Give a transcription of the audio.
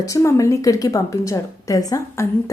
వచ్చి మమ్మల్ని ఇక్కడికి పంపించాడు తెలుసా, అంత.